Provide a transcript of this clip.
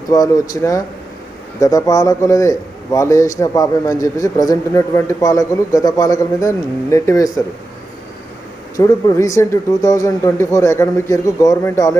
ప్రభుత్వాలు వచ్చినా గత పాలకులదే, వాళ్ళు చేసిన పాపం అని చెప్పేసి ప్రజెంట్ ఉన్నటువంటి పాలకులు గత పాలకుల మీద నెట్టివేస్తారు. చూడు, ఇప్పుడు రీసెంట్ 2024 అకాడమిక్ ఇయర్కు గవర్నమెంట్ ఆల్రెడీ.